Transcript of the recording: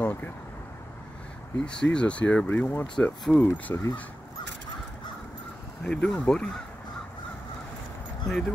Honking. He sees us here, but he wants that food, so he's... How you doing, buddy? How you doing?